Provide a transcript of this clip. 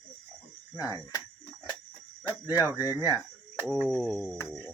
ง่ายแป๊บเดียวเองเนี่ย โอ้